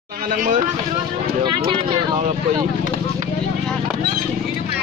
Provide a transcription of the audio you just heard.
ហ្នឹងមើលយកមួយដល់ពីរ។